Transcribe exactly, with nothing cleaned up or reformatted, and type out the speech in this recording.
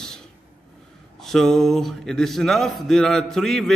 So it is enough. There are three.